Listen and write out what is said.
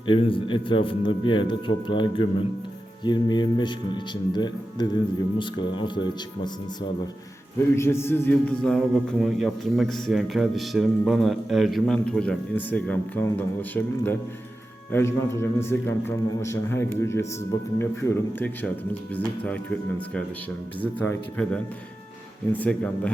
Evinizin etrafında bir yerde toprağa gömün. 20-25 gün içinde dediğiniz gibi muskaların ortaya çıkmasını sağlar. Ve ücretsiz yıldızname bakımı yaptırmak isteyen kardeşlerim bana Ercüment Hocam Instagram kanalından ulaşabilirler. Ercüment Hocam Instagram kanalına ulaşan herkese ücretsiz bakım yapıyorum. Tek şartımız bizi takip etmeniz kardeşlerim. Bizi takip eden Instagram'da.